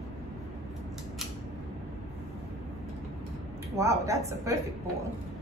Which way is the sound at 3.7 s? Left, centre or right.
Centre.